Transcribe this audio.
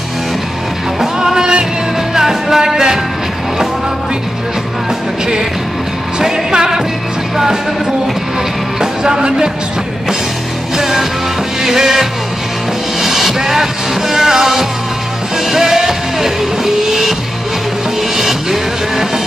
I wanna live a life like that. I wanna be just like a king. Take my picture by the pool, 'cause I'm the next big Beverly Hills. That's where I want to be. Living.